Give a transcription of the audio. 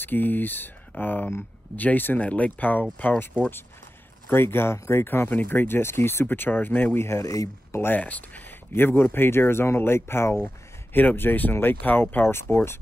Skis, Jason at Lake Powell Powersports. Great guy, great company, great jet skis, supercharged. Man, we had a blast. If you ever go to Page, Arizona, Lake Powell, hit up Jason, Lake Powell Power Sports.